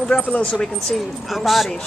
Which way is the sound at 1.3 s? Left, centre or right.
Centre.